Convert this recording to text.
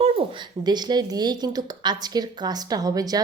করব, দেশলাই দিয়েই কিন্তু আজকের কাজটা হবে। যা।